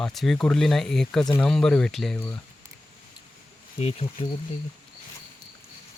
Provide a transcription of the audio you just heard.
पाचवी कुर्ली ना एकच नंबर भेटली आहे बघा. हे छोटे कुठले?